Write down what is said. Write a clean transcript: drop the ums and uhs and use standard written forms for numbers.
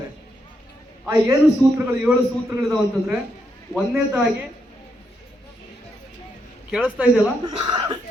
ಆ ಏನು ಸೂತ್ರಗಳು, 7 ಸೂತ್ರಗಳಿದಾವ ಅಂತಂದ್ರೆ, ಒಂದನೇದಾಗಿ ಕೇಳಿಸ್ತಾ ಇದೆಯಲ್ಲ?